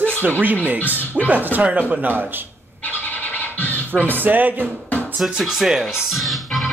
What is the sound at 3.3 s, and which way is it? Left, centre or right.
Scratch, left.